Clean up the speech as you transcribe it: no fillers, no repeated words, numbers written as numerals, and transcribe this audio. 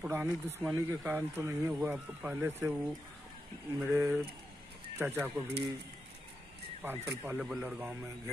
पुरानी दुश्मनी के कारण तो नहीं हुआ, पहले से वो मेरे चाचा को भी 5 साल पहले बल्लर गांव में।